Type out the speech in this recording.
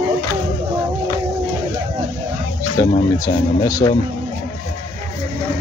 Ist der Mann mit seinem Messer.